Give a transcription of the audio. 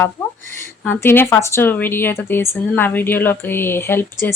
బాబు. తినే first video అయితే తీసింది. నా వీడియోలోకి హెల్ప్ చేసి.